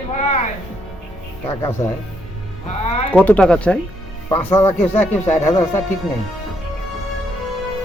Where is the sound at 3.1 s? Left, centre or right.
Centre.